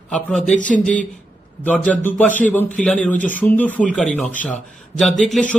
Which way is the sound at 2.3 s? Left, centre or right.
Left.